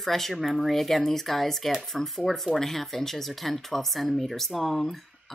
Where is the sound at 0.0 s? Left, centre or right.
Centre.